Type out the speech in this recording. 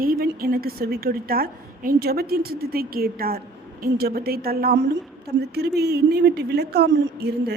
தேவன் எனக்கு செவி கொடுத்தார், என் ஜெபத்தின் சத்தத்தை கேட்டார். என் ஜெபத்தை தள்ளாமலும் தமது கிருபையை என்னை விட்டு விலக்காமலும் இருந்த.